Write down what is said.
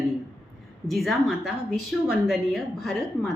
Jijamata विश्ववंदनीय Bharat Mata.